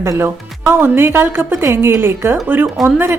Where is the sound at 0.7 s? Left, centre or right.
Right.